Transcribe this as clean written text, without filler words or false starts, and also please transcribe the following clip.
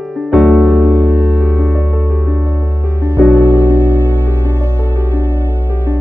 (no speech)